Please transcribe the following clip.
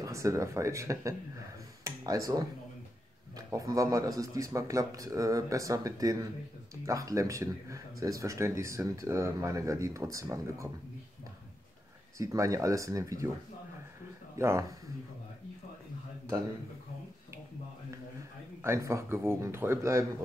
Adresse wäre falsch. Also, hoffen wir mal, dass es diesmal klappt, besser mit den Nachtlämpchen. Selbstverständlich sind meine Gardinen trotzdem angekommen. Sieht man ja alles in dem Video. Ja, dann einfach gewogen treu bleiben.